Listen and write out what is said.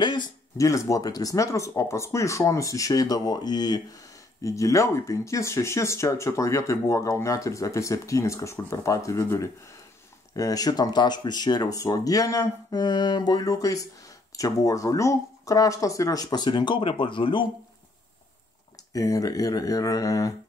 Gylis buvo apie 3 metrus, o paskui į šonus išeidavo į giliau, į 5, 6, čia toj vietoj buvo gal net ir apie 7 kažkur per patį vidurį. Šitam taškui šėriau su uogiene boiliukais. Čia buvo žolių kraštas ir aš pasirinkau prie pat žolių. Ir.